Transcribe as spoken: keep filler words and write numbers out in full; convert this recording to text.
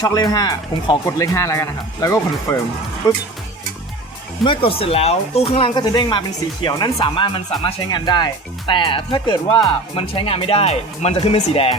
ช่องเลข ห้า ผมขอกดเลข ห้า แล้วกันนะครับ แล้วก็ confirm ปุ๊บ เมื่อกดเสร็จแล้วตู้ข้างล่างก็จะเด้งมาเป็นสีเขียว นั่นสามารถมันสามารถใช้งานได้ แต่ถ้าเกิดว่ามันใช้งานไม่ได้ มันจะขึ้นเป็นสีแดง